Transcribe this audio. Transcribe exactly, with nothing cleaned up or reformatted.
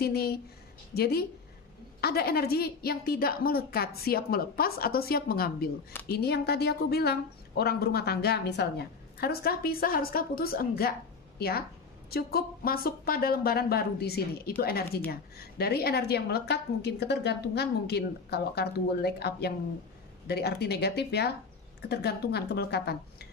Sini. Jadi ada energi yang tidak melekat, siap melepas atau siap mengambil. Ini yang tadi aku bilang, orang berumah tangga misalnya. Haruskah pisah, haruskah putus? Enggak, ya. Cukup masuk pada lembaran baru di sini, itu energinya. Dari energi yang melekat, mungkin ketergantungan, mungkin kalau kartu leg up yang dari arti negatif ya, ketergantungan, kemelekatan.